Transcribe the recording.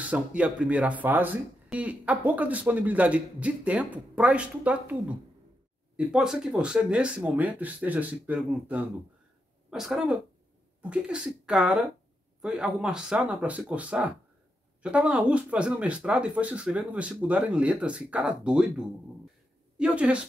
E a primeira fase e a pouca disponibilidade de tempo para estudar tudo. E pode ser que você, nesse momento, esteja se perguntando: mas caramba, por que que esse cara foi arrumar sarna para se coçar? Já estava na USP fazendo mestrado e foi se inscrever no vestibular em letras, que cara doido. E eu te respondo.